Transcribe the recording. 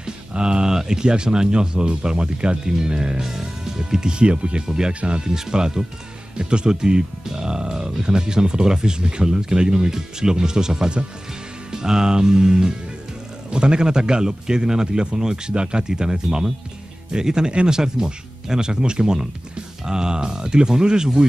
Εκεί άρχισα να νιώθω πραγματικά την επιτυχία που είχε η εκπομπή, άρχισα να την εισπράττω. Εκτός του ότι είχαν αρχίσει να με φωτογραφίζουν κιόλας και να γίνομαι και ψιλογνωστός σαν φάτσα. Όταν έκανα τα γκάλοπ και έδινα ένα τηλέφωνο, 60 κάτι ήταν, θυμάμαι, ήταν ένας αριθμός. Ένας αριθμός και μόνον. Τηλεφωνούσες,